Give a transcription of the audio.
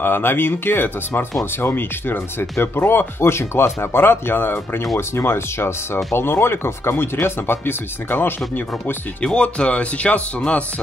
Новинки, это смартфон Xiaomi 14T Pro. Очень классный аппарат, я про него снимаю сейчас полно роликов. Кому интересно, подписывайтесь на канал, чтобы не пропустить. И вот сейчас у нас